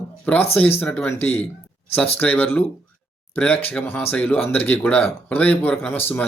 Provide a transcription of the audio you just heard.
ప్రోత్సహిస్తున్నటువంటి సబ్స్క్రైబర్లు, ప్రేక్షక మహాశయులు అందరికీ కూడా హృదయపూర్వక నమస్సుమాంజలి.